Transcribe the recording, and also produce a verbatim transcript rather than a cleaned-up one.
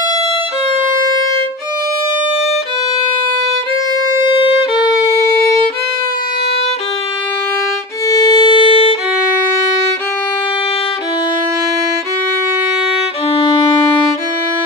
(no speech)